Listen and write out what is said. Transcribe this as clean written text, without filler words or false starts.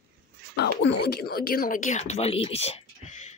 А, ноги, ноги, ноги отвалились.